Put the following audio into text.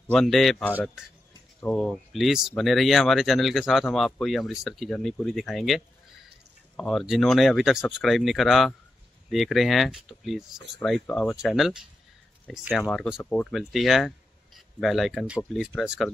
वंदे भारत। तो प्लीज़ बने रहिए हमारे चैनल के साथ, हम आपको ये अमृतसर की जर्नी पूरी दिखाएंगे। और जिन्होंने अभी तक सब्सक्राइब नहीं करा, देख रहे हैं, तो please subscribe our channel, इससे हमारे को सपोर्ट मिलती है। बेल आइकन को प्लीज़ प्रेस कर।